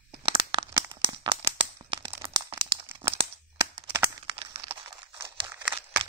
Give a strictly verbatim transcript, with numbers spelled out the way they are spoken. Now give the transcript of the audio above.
(no speech)